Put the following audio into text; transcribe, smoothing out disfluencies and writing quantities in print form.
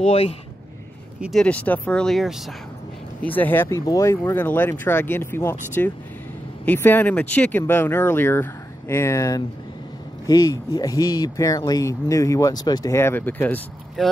Boy, he did his stuff earlier, so he's a happy boy. We're going to let him try again if he wants to. He found him a chicken bone earlier, and he apparently knew he wasn't supposed to have it because